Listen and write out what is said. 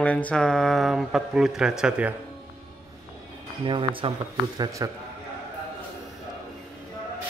Lensa 40 derajat ya. Ini yang lensa 40 derajat.